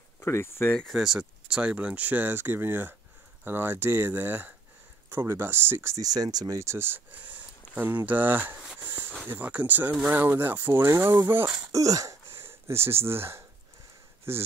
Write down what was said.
Pretty thick. There's a table and chairs giving you an idea there. Probably about 60 centimetres. And if I can turn round without falling over, this is